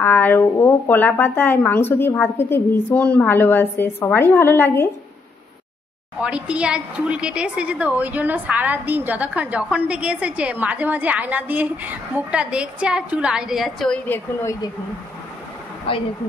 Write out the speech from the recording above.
আর ও কলা পাতায় মাংস দিয়ে ভাত খেতে ভীষণ ভালোবাসে, সবারই ভালো লাগে। অরিত্রী আজ চুল কেটে এসেছে তো ওই জন্য সারাদিন যখন থেকে এসেছে মাঝে মাঝে আয়না দিয়ে মুখটা দেখছে আর চুল আঁচড়ে যাচ্ছে। ওই দেখুন, ওই দেখুন, ওই দেখুন।